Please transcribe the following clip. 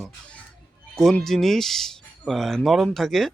কোন জিনিস নরম থাকে?